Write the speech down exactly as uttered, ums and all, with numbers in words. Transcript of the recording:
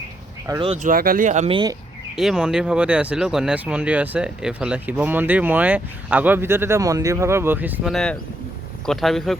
আৰু যোৱাকালি আমি এই মন্দিৰ ভাগতে আছিলোঁ। গণেশ মন্দিৰ আছে, এইফালে শিৱ মন্দিৰ। মই আগৰ ভিডিঅ'তে মন্দিৰ ভাগৰ বৈশিষ্ট্য মানে কথাৰ বিষয়ে।